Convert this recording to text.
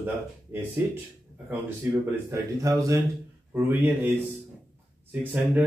The asset account receivable is 30,000, provision is 600.